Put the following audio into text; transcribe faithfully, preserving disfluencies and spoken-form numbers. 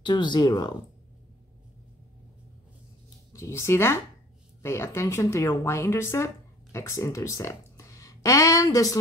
to zero. Do you see that? Pay attention to your y-intercept, x-intercept. And the